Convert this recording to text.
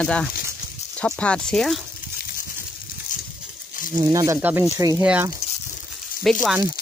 The top parts here. Another Gubinge tree here. Big one.